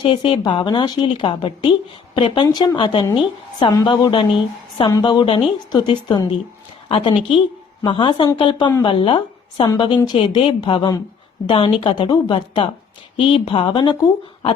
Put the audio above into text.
చేసే భావనాశీలి కాబట్టి ప్రపంచం అతన్ని సంభవుడని సంభవుడని స్తుతిస్తుంది. అతనికి మహాసంకల్పం వల్ల సంభవించేదే భవం, దానికతడు భర్త. ఈ భావనకు.